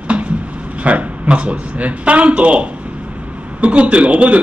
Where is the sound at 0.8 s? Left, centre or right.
Right.